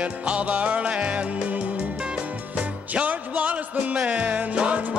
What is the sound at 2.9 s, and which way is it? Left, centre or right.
Music, right.